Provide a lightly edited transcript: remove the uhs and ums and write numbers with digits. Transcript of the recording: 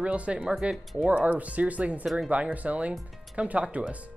Real estate market or are seriously considering buying or selling, come talk to us.